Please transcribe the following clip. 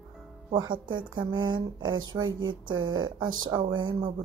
وحطيت كمان شوية قشقوان.